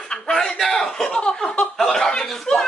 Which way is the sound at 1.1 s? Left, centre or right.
Left.